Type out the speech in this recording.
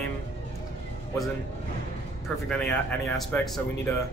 Wasn't perfect in any aspect, so we need to